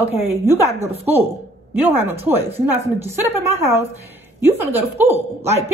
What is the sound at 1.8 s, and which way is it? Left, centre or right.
A woman's voice, centre.